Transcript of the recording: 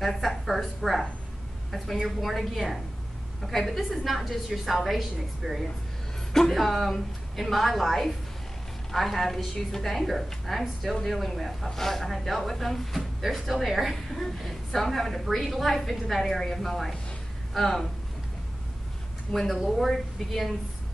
That's that first breath. That's when you're born again. Okay, but this is not just your salvation experience. In my life, I have issues with anger. I'm still dealing with. I thought I had dealt with them. They're still there. So I'm having to breathe life into that area of my life. When the Lord begins